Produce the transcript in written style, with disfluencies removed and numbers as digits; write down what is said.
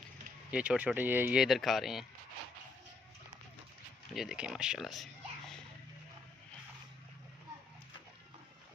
ये छोटे छोटे ये इधर खा रहे हैं। ये देखिए माशाल्लाह से।